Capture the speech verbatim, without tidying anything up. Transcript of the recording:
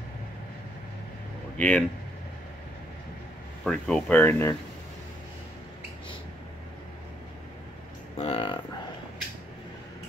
Again, pretty cool pairing there. Uh,